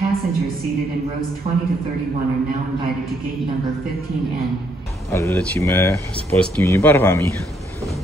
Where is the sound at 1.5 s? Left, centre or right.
Right.